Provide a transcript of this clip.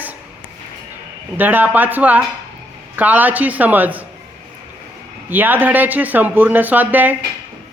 धडा पाचवा, काळाची समज. या धड्याचे संपूर्ण स्वाध्याय.